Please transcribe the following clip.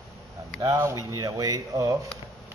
And now we need a way of